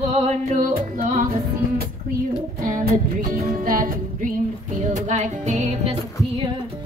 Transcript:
No longer seems clear, and the dreams that you dreamed feel like they've disappeared.